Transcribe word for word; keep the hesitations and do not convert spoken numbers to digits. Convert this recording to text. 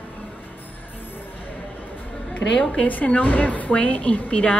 Creo que ese nombre fue inspirado.